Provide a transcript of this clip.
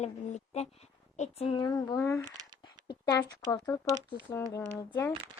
Birlikte Eti'nin bu bitter çikolatalı pop kekini deneyeceğiz.